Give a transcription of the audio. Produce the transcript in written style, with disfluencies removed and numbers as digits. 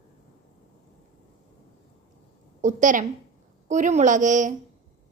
ഉത്തരം കുരുമുളക്.